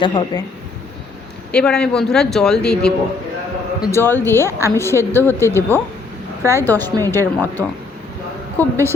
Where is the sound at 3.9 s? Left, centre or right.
Centre.